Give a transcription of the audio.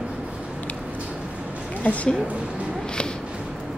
Así.